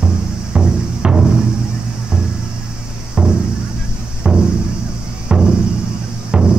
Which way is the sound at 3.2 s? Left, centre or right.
Centre.